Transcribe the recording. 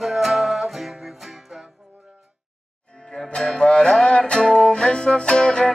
Vivificadora, y que al preparar tu mesa se.